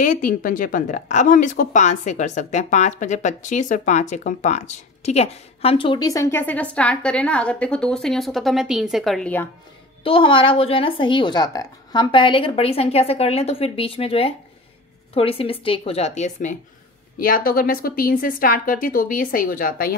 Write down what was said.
3 पंजे 15। अब हम इसको 5 से कर सकते हैं, 5 पंजे 25 और 5 एकम 5। ठीक है, हम छोटी संख्या से अगर स्टार्ट करें ना, अगर देखो 2 से नहीं हो सकता तो मैं 3 से कर लिया तो हमारा वो जो है ना सही हो जाता है। हम पहले अगर बड़ी संख्या से कर लें तो फिर बीच में जो है थोड़ी सी मिस्टेक हो जाती है इसमें, या तो अगर मैं इसको 3 से स्टार्ट करती तो भी ये सही हो जाता है।